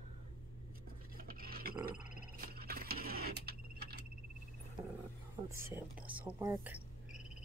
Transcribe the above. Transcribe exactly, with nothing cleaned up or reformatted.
Uh, let's see if this will work.